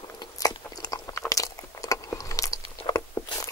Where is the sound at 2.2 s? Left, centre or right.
Left.